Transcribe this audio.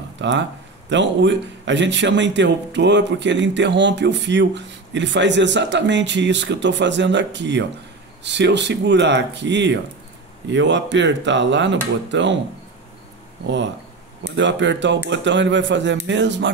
tá? Então, a gente chama interruptor porque ele interrompe o fio. Ele faz exatamente isso que eu estou fazendo aqui, ó. Se eu segurar aqui, ó, e eu apertar lá no botão, ó, quando eu apertar o botão, ele vai fazer a mesma